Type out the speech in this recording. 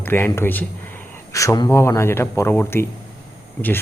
Grant হয়েছে। সম্ভাবনা যেটা পরবর্তী যে।